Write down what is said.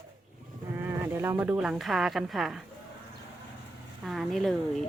เดี๋ยวเรามาดูหลังคากันค่ะ นี่เลย